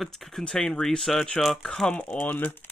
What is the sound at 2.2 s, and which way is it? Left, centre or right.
Mantra, left.